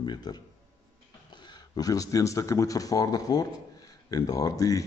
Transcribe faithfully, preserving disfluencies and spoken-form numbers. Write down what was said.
Hoeveel steenstukke moet vervaardig word? En daardie